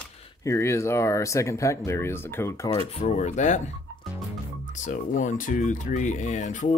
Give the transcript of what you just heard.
Here is our second pack. There is the code card for that. So 1, 2, 3, and 4.